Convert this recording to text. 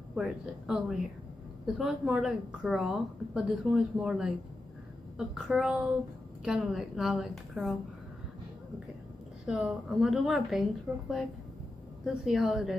Where is it? Oh, right here. This one is more like a curl, but this one is more like a curl, kind of like, not like a curl. Okay, so I'm gonna do my bangs real quick to see how it is.